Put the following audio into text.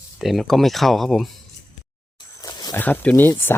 แต่มันก็ไม่เข้าครับผม ไปครับจุดนี้